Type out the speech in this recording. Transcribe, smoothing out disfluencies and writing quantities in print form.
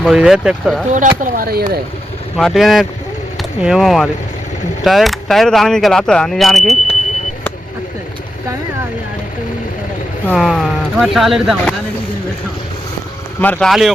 మరి ఇదే తెక్కుతుందా? తోడు అవతల వారయ్యేదే. మట్టిగానే ఏమో మరి. టైర్ దాని మీదకి వెళ్తుందా నిజానికి? మరి ట్రాలీ. మరి ట్రాలీ.